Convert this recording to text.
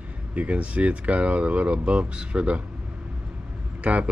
You can see it's got all the little bumps for the top of